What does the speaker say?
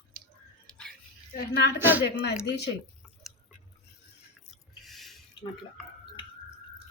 నాటకాలు చేయకుండా అది తీసేయి. అట్లా.